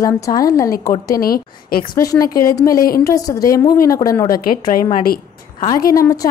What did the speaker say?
ಚಾನಲ್ನಲ್ಲಿ ಕೊಡ್ತೀನಿ. ಎಕ್ಸ್ಪ್ರೆಷನ್ ಕೇಳಿದ ಮೇಲೆ ಇಂಟ್ರೆಸ್ಟ್ ಇದ್ರೆ ಮೂವಿನ ಕೂಡ ನೋಡೋಕ್ಕೆ ಟ್ರೈ ಮಾಡಿ. ಹಾಗೆ ನಮ್ಮ.